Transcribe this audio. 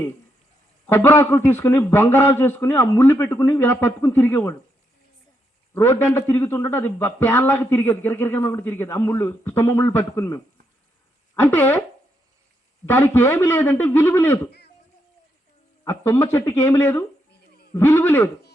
కొబ్బరాకులు తీసుకుని బొంగరాలు చేసుకుని ఆ ముళ్ళు పెట్టుకుని ఇలా పట్టుకుని తిరిగేవాడు. రోడ్డు అంటే తిరుగుతుంటే అది ప్యాన్ లాగా తిరిగేది, గిరగిరగిర తిరిగేది ఆ ముళ్ళు, తుమ్మ ముళ్ళు పట్టుకుని మేము. అంటే దానికి ఏమి లేదంటే విలువ లేదు. ఆ తుమ్మ చెట్టుకి ఏమి లేదు, విలువ లేదు.